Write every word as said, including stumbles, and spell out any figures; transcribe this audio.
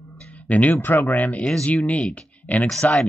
The new program is unique and exciting.